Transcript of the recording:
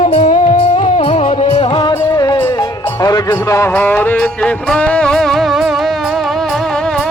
Hare Hare. Hare Krishna Hare Krishna.